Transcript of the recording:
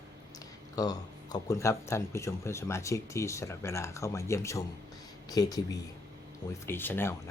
ก็ขอบคุณครับท่านผู้ชมเพื่อนสมาชิกที่สละเวลาเข้ามาเยี่ยมชม KTV หวยฟรี Channel.